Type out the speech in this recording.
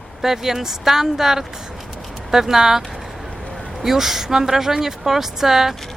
Pewien standard, pewna już mam wrażenie w Polsce.